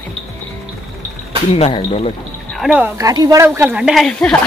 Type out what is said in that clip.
किन नखाएको डल्लै? अनि घाँटीबाट उकाल झन्डै आयो।